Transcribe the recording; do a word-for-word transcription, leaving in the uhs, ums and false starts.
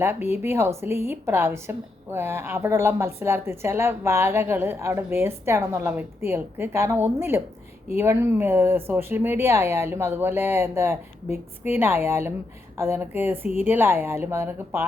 B B ഹൗസിൽ ഈ പ്രാവശ്യം അവിടെയുള്ള മത്സരാർത്ഥി ചില വാഴകൾ അവിടെ വേസ്റ്റാണെന്നുള്ള വ്യക്തികൾക്ക്, കാരണം ഒന്നിലും even social media ആയാലും അതുപോലെ എന്താ ബിഗ് സ്ക്രീൻ ആയാലും അത് കണക്ക് സീരിയലായാലും അത് കണക്ക്.